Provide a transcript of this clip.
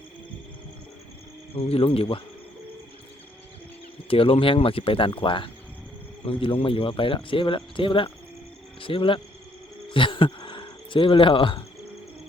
มึงสิลงอีกบ่ เจอลมแฮงมักสิไปด้านขวา มึงสิลงมาอยู่บ่ ไปแล้ว เซไปแล้ว เซไปแล้ว เซไปแล้ว เซไปแล้ว